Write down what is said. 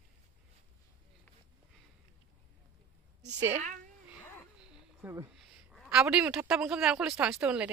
एसे आब' दैमु थाब थाब ओंखाम जानानै कलेज थांसै होनलाय।